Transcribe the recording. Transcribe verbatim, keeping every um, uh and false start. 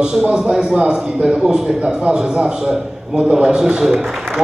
Szymon Stanisławski, ten uśmiech na twarzy zawsze mu towarzyszy.